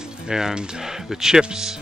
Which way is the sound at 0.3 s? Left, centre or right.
Centre.